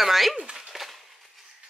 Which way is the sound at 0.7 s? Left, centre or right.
Centre.